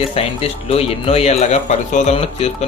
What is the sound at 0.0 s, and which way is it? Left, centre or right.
Speech, left.